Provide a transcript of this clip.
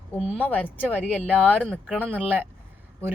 ഉമ്മ വരച്ച വരി എല്ലാവരും നിൽക്കണം എന്നുള്ള ഒരു.